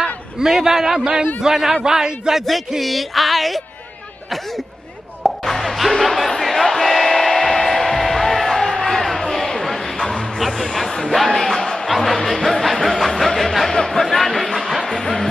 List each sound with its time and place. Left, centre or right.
0.4 s a man's voice: centre
2.8 s music: centre
5.4 s a sound: centre
6.4 s music: centre
10.0 s music: centre
10.4 s music: centre
10.9 s a sound: centre
11.6 s music: centre
11.9 s music: centre
12.7 s a sound: centre
14.0 s music: centre